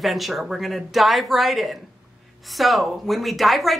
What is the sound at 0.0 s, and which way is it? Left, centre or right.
Speech, centre.